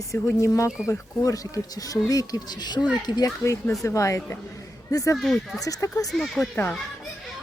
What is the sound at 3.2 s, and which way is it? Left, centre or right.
A child's voice, left.